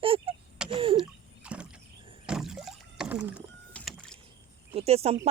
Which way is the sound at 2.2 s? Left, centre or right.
Centre.